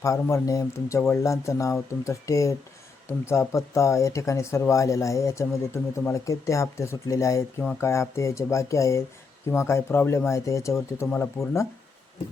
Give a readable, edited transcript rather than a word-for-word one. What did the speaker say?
Farmer name, तुमच्या वडिलांचं नाव, तुमचं स्टेट, तुमचा पत्ता या ठिकाणी सर्व आलेला आहे. याच्यामध्ये तुम्हाला किती हप्ते सुटलेले आहेत किंवा काय हप्ते याचे बाकी आहेत किंवा काय प्रॉब्लेम आहे, तर याच्यावरती तुम्हाला पूर्ण.